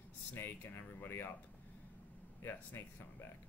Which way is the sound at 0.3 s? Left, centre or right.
Left.